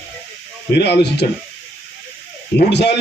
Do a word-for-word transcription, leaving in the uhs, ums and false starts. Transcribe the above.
మీరే ఆలోచించండి. మూడు సార్లు.